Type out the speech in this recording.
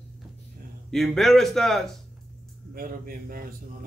You embarrassed us. Better be embarrassed.